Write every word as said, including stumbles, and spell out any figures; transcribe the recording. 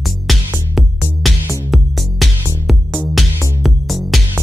(no speech)